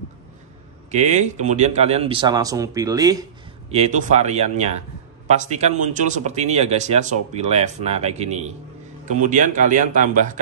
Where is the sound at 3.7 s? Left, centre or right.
Right.